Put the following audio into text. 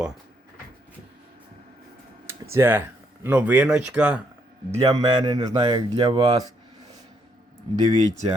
Це новиночка для мене, не знаю, як для вас. Дивіться.